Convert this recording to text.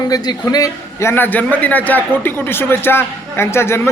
मंगेशजी खुने यांना जन्मदिनाच्या कोटी कोटी शुभेच्छा. यांच्या जन्म.